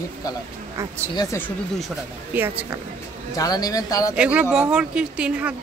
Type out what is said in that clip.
Hit colour. আচ্ছা, ঠিক আছে, শুধু 200 টাকা। পেঁয়াজ কালার। যারা নেবেন তারা। এগুলো বহর কি 3 হাত?